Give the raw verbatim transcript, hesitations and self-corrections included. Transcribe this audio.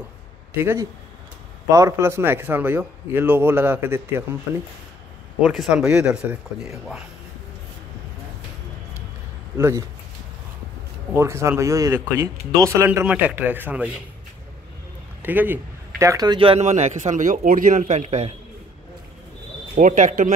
ठीक है जी। Power plus में है किसान भाइयों, ये लोगो लगा के देती है कंपनी। और किसान भाइयों इधर से देखो जी एक बार, लो जी। और किसान भाइयों ये देखो जी, दो सिलेंडर में ट्रैक्टर है किसान भाइयों, ठीक है जी। ट्रैक्टर जो एन वन है किसान भाइयों, ओरिजिनल पेंट पे है। और ट्रैक्टर में।